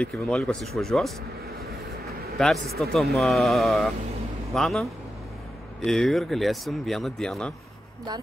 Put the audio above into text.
Iki 11 išvažiuos. Persistatom vaną ir galėsim vieną dieną. Dar.